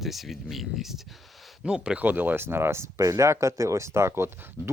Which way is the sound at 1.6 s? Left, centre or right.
Centre.